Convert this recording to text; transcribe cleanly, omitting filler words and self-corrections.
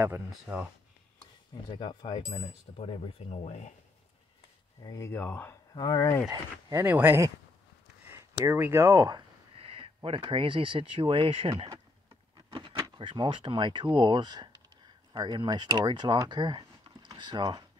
So means I got 5 minutes to put everything away. There you go. All right. Anyway, here we go. What a crazy situation. Of course, most of my tools are in my storage locker, so.